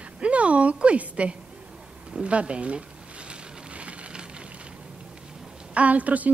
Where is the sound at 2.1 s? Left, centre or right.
Right.